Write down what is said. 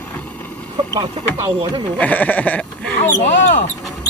เป่าไปเป่าหัวช่างหนูก็ เอาพอ